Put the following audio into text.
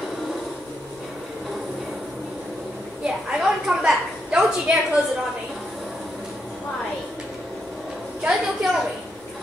Yeah, I'm going to come back. Don't you dare close it on me. Why? Because you'll kill me.